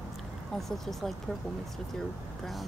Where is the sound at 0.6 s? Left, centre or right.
Centre.